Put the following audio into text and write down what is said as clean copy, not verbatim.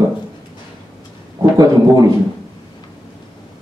국가정보원이죠.